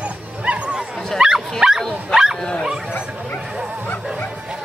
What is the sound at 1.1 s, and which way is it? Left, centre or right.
Dog, centre.